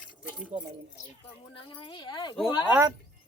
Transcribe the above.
તો શું તો નવીન આવું. તો હું નંગ નહીં એ. હા.